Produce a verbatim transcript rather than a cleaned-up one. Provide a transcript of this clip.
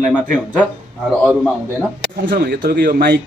मात्रै हुन्छ र अरूमा हुँदैन। फङ्सन भनेको तपाईँको यो माइक।